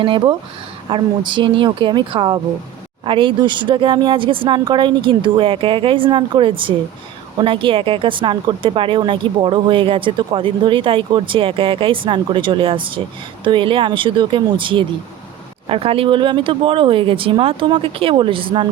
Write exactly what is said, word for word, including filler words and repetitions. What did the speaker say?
নেব আর মুছিয়ে নিয়ে ওকে আমি খাওয়াবো। আর এই দুষ্টুটাকে আমি আজকে স্নান করাইনি, কিন্তু ও একা একাই স্নান করেছে। ও নাকি একা একা স্নান করতে পারে, ও নাকি বড় হয়ে গেছে, তো কদিন ধরেই তাই করছে, একা একাই স্নান করে চলে আসছে। তো এলে আমি শুধু ওকে মুছিয়ে দিই। আর খালি বলবে আমি তো বড় হয়ে গেছি মা, তোমাকে কে বলেছে স্নান।